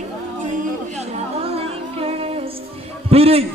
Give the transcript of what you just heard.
Quy định.